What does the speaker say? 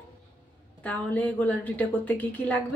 তাহলে গোলা রুটিটা করতে কি কি লাগবে?